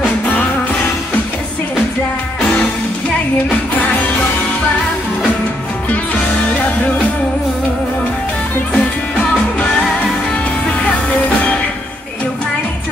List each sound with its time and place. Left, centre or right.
0.0 s music: left
2.4 s music: left
8.7 s music: centre